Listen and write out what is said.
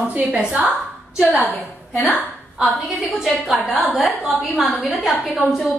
से ये पैसा चला गया है ना। आपने किसी को चेक काटा अगर, तो आप ये मानोगे ना कि आपके अकाउंट से वो।